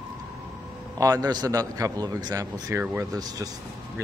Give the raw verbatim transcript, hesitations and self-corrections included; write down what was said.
Oh, and there's another couple of examples here where there's just